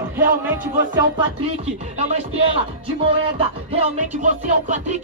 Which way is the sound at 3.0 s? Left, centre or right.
Centre.